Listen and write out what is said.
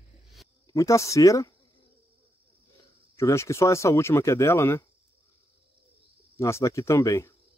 Muita cera. Deixa eu ver, acho que só essa última que é dela, né? Nossa, daqui também.